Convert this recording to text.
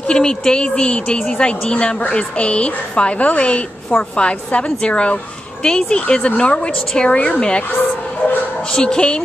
You to meet Daisy. Daisy's ID number is A5084570. Daisy is a Norwich Terrier mix. She came